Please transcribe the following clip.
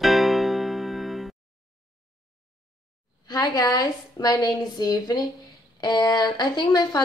Hi guys, my name is Ivne, and I think my father